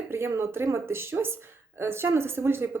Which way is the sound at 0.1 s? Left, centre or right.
Right.